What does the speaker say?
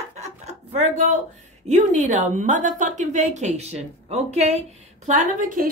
Virgo, you need a motherfucking vacation, okay? Plan a vacation.